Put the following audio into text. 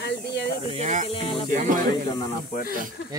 Al día de que quiere que lea la puerta. Andan en la puerta.